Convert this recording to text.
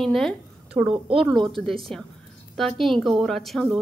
इन्हें थोड़ो और लोच देस्यां ताकि इनका और अच्छा लोच।